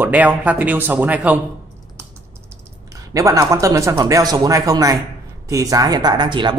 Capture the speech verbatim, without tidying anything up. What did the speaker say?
Dell Latitude sáu bốn hai không. Nếu bạn nào quan tâm đến sản phẩm Dell sáu bốn hai không này thì giá hiện tại đang chỉ là.